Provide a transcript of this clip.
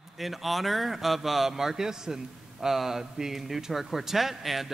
In honor of Marcus and being new to our quartet and